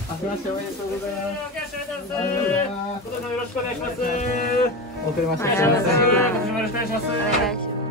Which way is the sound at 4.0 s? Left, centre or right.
Left.